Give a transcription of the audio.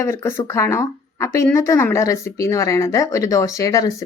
എല്ലാവർക്കും സുഖാണോ? അപ്പോൾ ഇന്നത്തെ നമ്മുടെ റെസിപ്പി എന്ന് പറയുന്നത് ഒരു ദോശയുടെ റെസിപ്പി.